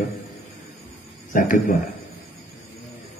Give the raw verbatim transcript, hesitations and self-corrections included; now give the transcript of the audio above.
Saged, Pak.